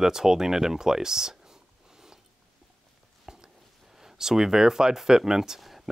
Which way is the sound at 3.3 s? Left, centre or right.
Centre.